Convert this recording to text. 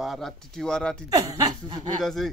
Tivaratidze kuti isusu tinoita sei.